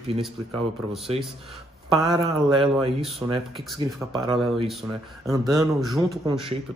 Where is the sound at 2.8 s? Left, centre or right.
Right.